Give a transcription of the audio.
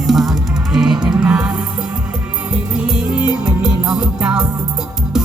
บ้านเองนั้น ที่นี้ไม่มีน้องเจ้า